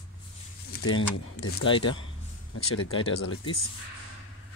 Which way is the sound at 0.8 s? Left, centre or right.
Left.